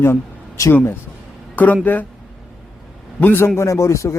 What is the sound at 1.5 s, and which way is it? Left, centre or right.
Speech, left.